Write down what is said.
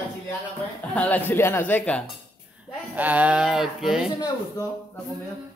La chileana, pues. Ah, la chileana seca. Ah, ok. A mí sí me gustó la comida.